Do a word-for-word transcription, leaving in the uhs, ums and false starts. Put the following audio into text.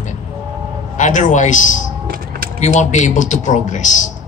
Otherwise, we won't be able to progress.